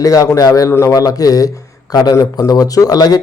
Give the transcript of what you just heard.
పెళ్లి కాకుండా 50 ఏళ్ళు ఉన్న వాళ్ళకి కార్డు అనేది పొందవచ్చు. అలాగే.